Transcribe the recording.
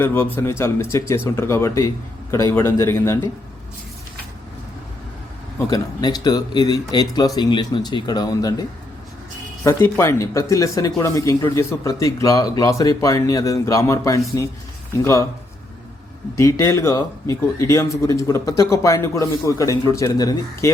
Verbs అనేవి చాలా mistake చేస్తుంటారు కాబట్టి ఇక్కడ ఇవ్వడం జరిగిందండి. ఓకేనా? నెక్స్ట్ ఇది 8th class English నుంచి ఇక్కడ ఉందండి. ప్రతి పాయింట్ని, ప్రతి లెసన్ని కూడా మీకు ఇంక్లూడ్ చేస్తూ ప్రతి గ్లాసరీ పాయింట్ని, అదే గ్రామర్ పాయింట్స్ని, ఇంకా డీటెయిల్గా మీకు ఇడియమ్స్ గురించి కూడా ప్రతి ఒక్క పాయింట్ని కూడా మీకు ఇక్కడ ఇంక్లూడ్ చేయడం జరిగింది.